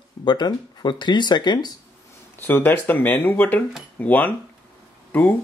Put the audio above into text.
Button for 3 seconds. So that's the menu button. 1, 2.